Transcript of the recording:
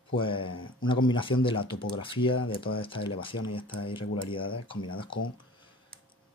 Pues una combinación de la topografía de todas estas elevaciones y estas irregularidades combinadas con